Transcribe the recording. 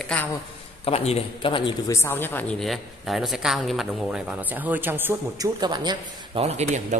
Cao hơn. Các bạn nhìn này, các bạn nhìn từ phía sau nhé, các bạn nhìn thấy đây. Đấy, nó sẽ cao hơn cái mặt đồng hồ này và nó sẽ hơi trong suốt một chút các bạn nhé. Đó là cái điểm đầu.